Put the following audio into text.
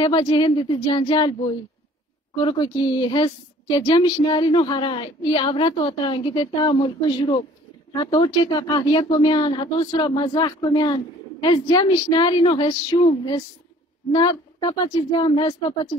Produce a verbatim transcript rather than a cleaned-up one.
بجه هند جنجال بوی۔ کوریکو کی ہیس کیہ جم اشناری نو ہرائے، ای عورتو ہتیرا انگیتی تان ملکو ژورو ہتو ٹیکہ قہویہ کومیان، ہتو سورا مذاق کومیان، ہیس جم اشناری نو، ہیس شوم، ہیس نہ تہ پچی جم، ہیس تہ پچی۔